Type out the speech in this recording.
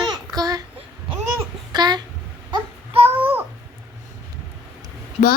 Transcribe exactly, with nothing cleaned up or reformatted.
काय काय?